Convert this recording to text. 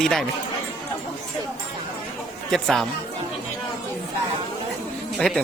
ตีได้ไหม 73 เฮ็ดจัง